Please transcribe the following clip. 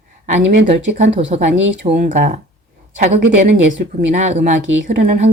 아니면 널찍한 도서관이 좋은가? 자극이 되는 예술품이나 음악이 흐르는